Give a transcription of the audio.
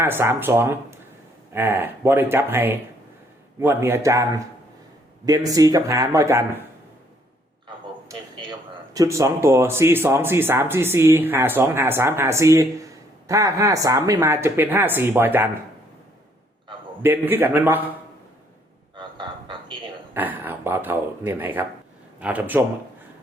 532บ่ได้จับให้ งวดนี้อาจารย์ เด่น4กับหารบ่อาจารย์ ครับผมเน้นสี่กับห้า ชุด 2 ตัว 4 2 4 3 4 4 5 2 5 3 5 4ถ้า 53 ไม่มาจะเป็น 54บ่อาจารย์ ครับผม เด่นขึ้นกันแมันบ่ 53 54นี่นะครับ เอาบ่าวเท่าเน้นให้ครับ เอาท่านผู้ชม